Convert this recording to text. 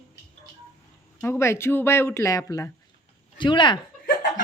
हो बाई, चिवबाई उठलाय आपला चिवळा.